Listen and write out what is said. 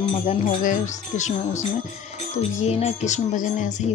मगन हो गए उस कृष्ण उसमें। तो ये ना कृष्ण भजन ऐसे ही।